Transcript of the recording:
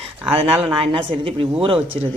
அதனால் நான் என்ன செய்கிறது, இப்படி ஊற வச்சிருது.